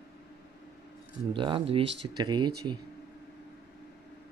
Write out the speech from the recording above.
Да, 203.